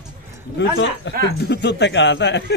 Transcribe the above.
दूध तो तक आता है।